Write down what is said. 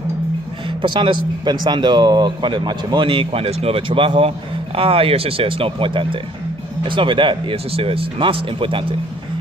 Personas pensando cuando es matrimonio, cuando es nuevo trabajo, ejercicio es no importante. Es no verdad, ejercicio es más importante.